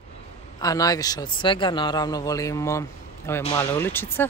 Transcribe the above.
A najviše od svega, naravno, volimo ove male uličice.